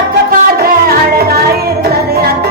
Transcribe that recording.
பார்க்க அழகாயிருந்தது.